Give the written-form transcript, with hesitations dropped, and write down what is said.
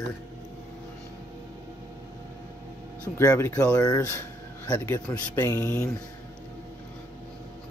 Some gravity colors had to get from Spain.